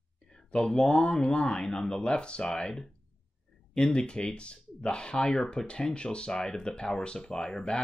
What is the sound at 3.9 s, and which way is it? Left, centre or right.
Speech, left.